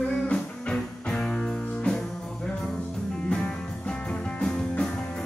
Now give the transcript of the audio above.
Down the street.